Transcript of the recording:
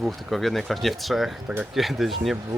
Dwóch, tylko w jednej klasie, nie w trzech, tak jak kiedyś, nie w dwóch.